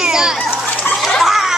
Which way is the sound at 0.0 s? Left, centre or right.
Centre.